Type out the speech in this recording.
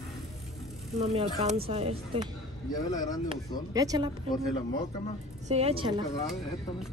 No me alcanza este. Ya ve la grande un solo. Échala. Por si la mosca, más. Sí, échala.